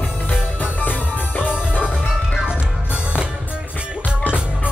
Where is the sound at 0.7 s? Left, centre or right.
Left.